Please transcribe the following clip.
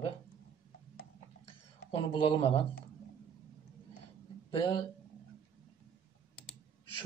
Onu bulalım hemen. Veya